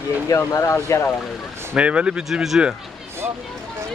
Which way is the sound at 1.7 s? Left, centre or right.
Centre.